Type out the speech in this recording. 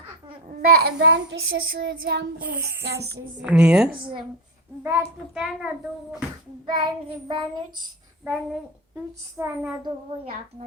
Ben bir şey söyleyeceğim usta size. Niye? Ben bir tane doğru, ben üç tane doğru yapmışım.